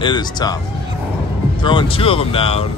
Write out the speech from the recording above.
It is tough. Throwing two of them down.